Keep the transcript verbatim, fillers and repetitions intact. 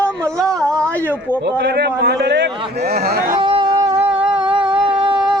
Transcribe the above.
મલાય પોકરે માંડળે.